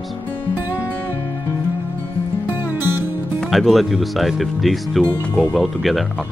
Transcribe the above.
I will let you decide if these two go well together or